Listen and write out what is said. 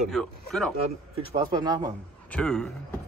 Ja, genau. Dann viel Spaß beim Nachmachen. Tschüss.